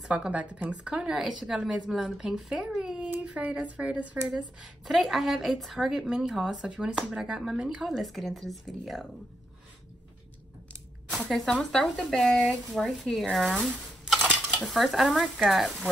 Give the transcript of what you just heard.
Welcome back to Pink's Corner. It's your girl, Amazing Malone, the Pink Fairy. Fairy dust, fairy dust, fairy dust. Today I have a Target mini haul, so if you want to see what I got in my mini haul, let's get into this video. Okay, so I'm gonna start with the bag right here. The first item I got